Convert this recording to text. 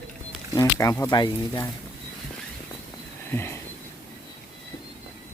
นะกางผ้าใบอย่างนี้ได้